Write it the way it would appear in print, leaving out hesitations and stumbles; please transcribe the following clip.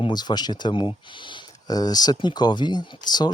Pomóc właśnie temu setnikowi, co